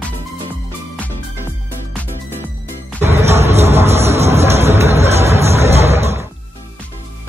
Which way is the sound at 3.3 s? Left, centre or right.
Right.